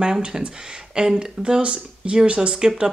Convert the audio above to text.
Mountains. And those years are skipped up.